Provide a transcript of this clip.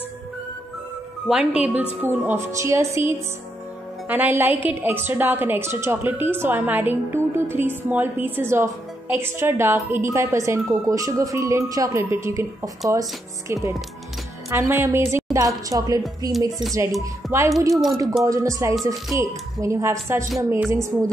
1 tablespoon of chia seeds, and I like it extra dark and extra chocolatey, so I'm adding 2 to 3 small pieces of extra dark 85% cocoa sugar-free Lindt chocolate, but you can of course skip it. And my amazing dark chocolate premix is ready. Why would you want to gorge on a slice of cake when you have such an amazing smoothie?